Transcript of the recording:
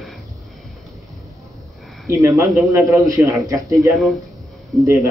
Y me mandan una traducción al castellano de